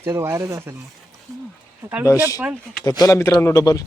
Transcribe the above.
त्यात वायरच असेल मग. बस. तर चला मित्रांनो, डबल.